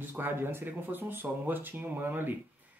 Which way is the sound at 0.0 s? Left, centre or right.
Right.